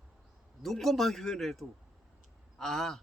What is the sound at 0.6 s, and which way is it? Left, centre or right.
Speech, centre.